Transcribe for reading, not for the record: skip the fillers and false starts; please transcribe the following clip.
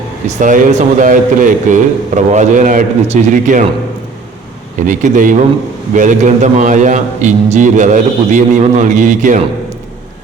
Israel സമുദായത്തിലേക്ക് പ്രവാചകനായിട്ട് നിശ്ചയിച്ചിരിക്കുകയാണ്. എനിക്ക് ദൈവം വേദഗ്രന്ഥമായ ഇഞ്ചീൽ, അതായത് പുതിയ നിയമം നൽകിയിരിക്കുകയാണ്.